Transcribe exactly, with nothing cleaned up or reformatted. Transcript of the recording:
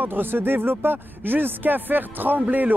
Se développa jusqu'à faire trembler le